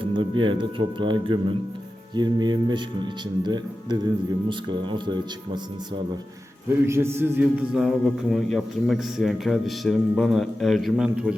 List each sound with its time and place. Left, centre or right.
0.0 s speech: right
6.8 s a man's voice: centre